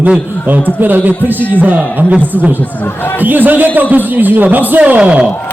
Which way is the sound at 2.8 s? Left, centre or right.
Left.